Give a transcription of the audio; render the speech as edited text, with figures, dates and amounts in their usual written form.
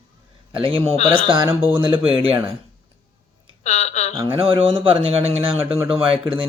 അല്ലെങ്കിൽ മൂപ്പരെ സ്ഥാനം പോകുന്നുള്ള പേടിയാണ്. അങ്ങനെ ഓരോന്ന് പറഞ്ഞു ഇങ്ങനെ അങ്ങോട്ടും ഇങ്ങോട്ടും വഴക്കിടുന്നതിന്.